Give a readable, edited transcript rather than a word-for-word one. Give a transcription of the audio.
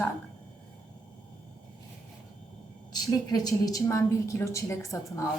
Çilek reçeli için ben 1 kilo çilek satın aldım.